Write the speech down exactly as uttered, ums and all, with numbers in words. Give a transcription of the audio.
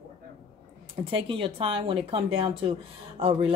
And taking your time when it comes down to a relationship.